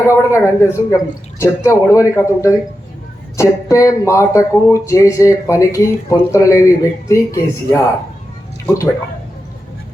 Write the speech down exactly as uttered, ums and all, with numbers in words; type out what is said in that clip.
కాబట్టి నాకు అన్ని తెలుసు. ఇక చెప్తే ఒడవని కథ ఉంటుంది. చెప్పే మాటకు చేసే పనికి పొంతన లేని వ్యక్తి కేసీఆర్, గుర్తుపెట్టుకో.